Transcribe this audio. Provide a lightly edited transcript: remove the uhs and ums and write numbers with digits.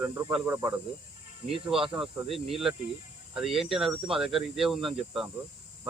2 రూపాయలు కూడా పడదు. నీసు వాసన వస్తుంది, నీళ్ళ టీ. అది ఏంటి అని అడిగితే మా దగ్గర ఇదే ఉందని చెప్తాను.